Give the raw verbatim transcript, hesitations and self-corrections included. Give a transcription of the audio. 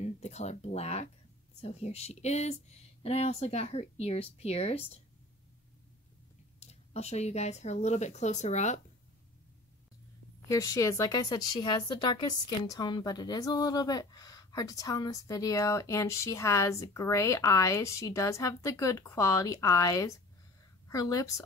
The color black. So here she is. And I also got her ears pierced. I'll show you guys her a little bit closer up. Here she is. Like I said, she has the darkest skin tone, but it is a little bit hard to tell in this video. And she has gray eyes. She does have the good quality eyes. Her lips